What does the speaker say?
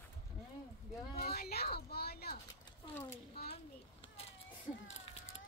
بیا. بالا بالا.